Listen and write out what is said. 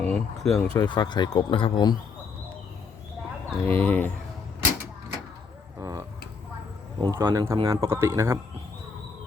เครื่องช่วยฟักไข่กบนะครับผม นี่ ก็ วงจรยังทำงานปกตินะครับ